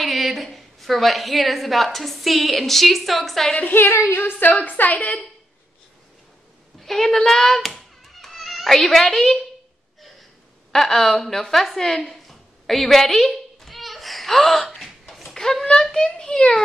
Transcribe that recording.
Excited for what Hannah's about to see, and she's so excited. Hannah, are you so excited? Hannah love, are you ready? Uh-oh, no fussing. Are you ready? Come look in here.